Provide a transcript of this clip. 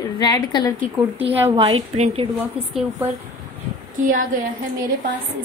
Red colour की कुर्ती है, white printed work इसके ऊपर किया गया है। मेरे पास।